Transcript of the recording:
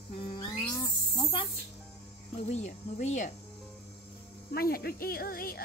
មកសិនមើលវាមើលវាមិនហិចដូចអ៊ីអឺអ៊ី។